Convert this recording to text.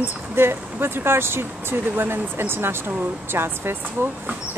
With regards to the Women's International Jazz Festival,